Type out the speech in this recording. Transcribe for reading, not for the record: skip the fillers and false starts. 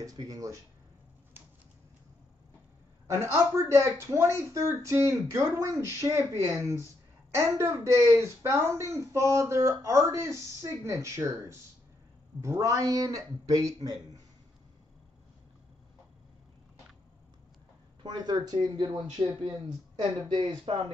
Speak English. An Upper Deck 2013 Goodwin Champions End of Days Founding Father Artist Signatures, Brian Bateman. 2013 Goodwin Champions End of Days Founding